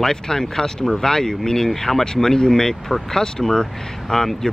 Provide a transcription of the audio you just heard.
Lifetime customer value, meaning how much money you make per customer, your